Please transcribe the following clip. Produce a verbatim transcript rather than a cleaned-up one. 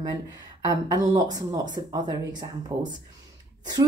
Um, and lots and lots of other examples. Through